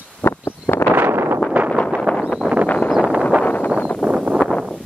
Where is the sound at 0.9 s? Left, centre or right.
Right.